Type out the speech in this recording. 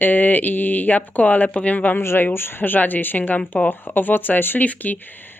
i jabłko, ale powiem Wam, że już rzadziej sięgam po owoce, śliwki.